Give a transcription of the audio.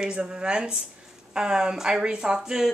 Of events, I rethought the